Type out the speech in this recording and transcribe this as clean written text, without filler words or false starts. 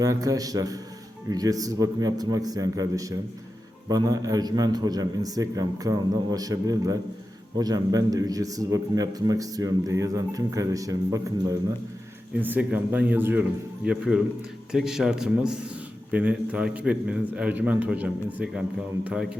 Ve arkadaşlar, ücretsiz bakım yaptırmak isteyen kardeşlerim bana Ercüment Hocam Instagram kanalından ulaşabilirler. Hocam ben de ücretsiz bakım yaptırmak istiyorum diye yazan tüm kardeşlerim bakımlarını Instagram'dan yazıyorum, yapıyorum. Tek şartımız beni takip etmeniz. Ercüment Hocam Instagram kanalını takip